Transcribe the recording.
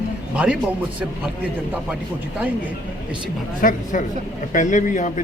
भारी बहुमत से भारतीय जनता पार्टी को जिताएंगे। इसी भारतीय सर, पहले भी यहाँ पे।